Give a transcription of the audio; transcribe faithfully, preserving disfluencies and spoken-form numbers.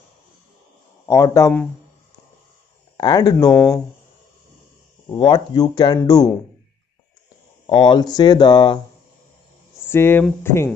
Autumn and know what you can do all say the same thing.